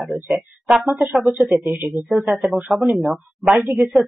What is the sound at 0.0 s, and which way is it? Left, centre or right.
Speech, centre.